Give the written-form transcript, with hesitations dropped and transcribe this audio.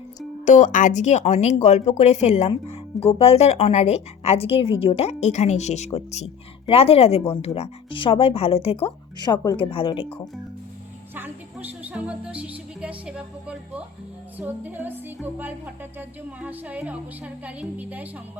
তো আজকে অনেক গল্প করে ফেললাম, গোপালদার অনারে আজকের ভিডিওটা এখানেই শেষ করছি। রাধে রাধে বন্ধুরা, সবাই ভালো থেকো, সকলকে ভালো রেখো। শান্তিপুর সুসংহত শিশু বিকাশ সেবা প্রকল্প শ্রদ্ধেয় শ্রী গোপাল ভট্টাচার্য মহাশয়ের অবসরকালীন বিদায় সংবর্ধনা।